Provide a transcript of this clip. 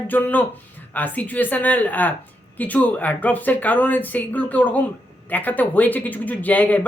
জন্য সিচুয়েশনাল কিছু ড্রপসের কারণে সেইগুলোকে ওরকম দেখাতে হয়েছে কিছু কিছু জায়গায়।